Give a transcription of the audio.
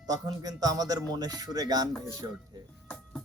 তখন কিন্তু আমাদের মনের সুরে গান ভেসে ওঠে।